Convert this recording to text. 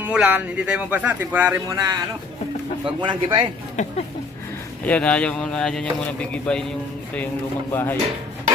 Umulan, hindi tayo mabasa. Temporary muna, ano. Wag mo nang gibain. Ayan, ayaw niya muna bigibain yung ito yung lumang bahay.